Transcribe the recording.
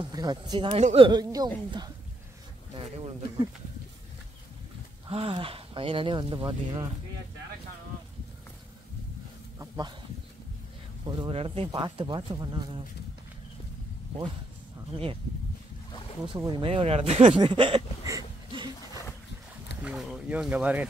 அப்படி வச்சு தான் ஐயோ அப்படியே விழுந்துருக்கும். ஃபைனலி வந்து பார்த்தீங்கன்னா அப்பா ஒரு ஒரு இடத்தையும் பார்த்து பார்த்து பண்ணாங்க. ஓ சாமியே, பூசு பூதி மாதிரி ஒரு இடத்துக்கு வந்து ஐயோ ஐயோ இங்கே பாருங்க.